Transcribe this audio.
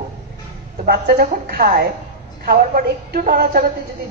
তো বাচ্চা যখন খায়, খাওয়ার পর একটু নড়াচড়াতে যদি